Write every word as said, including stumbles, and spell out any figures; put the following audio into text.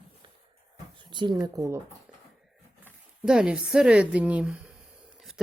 Суцільне коло. Далі всередині.